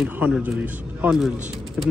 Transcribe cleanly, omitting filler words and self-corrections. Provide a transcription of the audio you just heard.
Hundreds of these. Hundreds. If